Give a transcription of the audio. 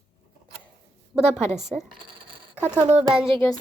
Bu da parası. Kataloğu bence göster.